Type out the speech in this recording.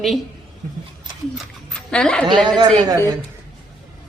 நல்லா இருக்குல்ல இந்த சேக்கு?